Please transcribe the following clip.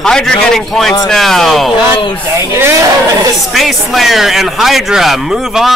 Hydra getting points now. Yes. Space Slayer and Hydra move on.